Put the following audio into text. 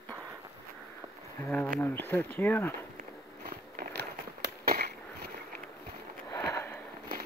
I have another set here.